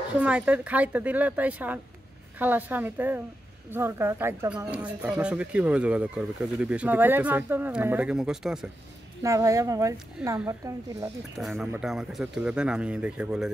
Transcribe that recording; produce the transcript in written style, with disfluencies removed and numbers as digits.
সময়তে খাইতে দিলে তাই খালার স্বামীতে ঝরকা কাজ মারামারি। আপনার সঙ্গে কিভাবে যোগাযোগ করবে কেউ যদি বিয়ে শাদী করতে চায়? নাম্বারটা কি মুখস্থ আছে? না ভাইয়া, মোবাইল নাম্বারটা আমি তুলে দিচ্ছি। নাম্বারটা আমার কাছে তুলে দেন, আমি দেখে বলে।